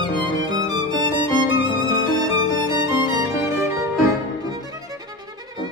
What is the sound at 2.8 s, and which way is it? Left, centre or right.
Music, centre.